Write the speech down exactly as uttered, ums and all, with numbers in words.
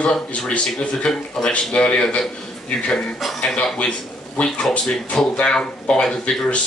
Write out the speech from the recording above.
Is really significant. I mentioned earlier that you can end up with wheat crops being pulled down by the vigorous.